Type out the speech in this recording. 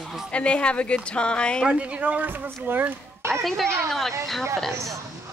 And they have a good time. Did you know we were supposed to learn? I think they're getting a lot of confidence.